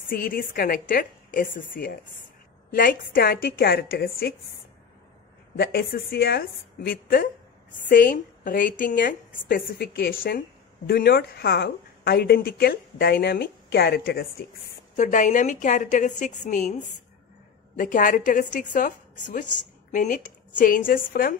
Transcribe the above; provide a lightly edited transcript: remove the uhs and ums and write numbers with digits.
Series connected SCRs. Like static characteristics, the SCRs with the same rating and specification do not have identical dynamic characteristics. So dynamic characteristics means the characteristics of switch when it changes from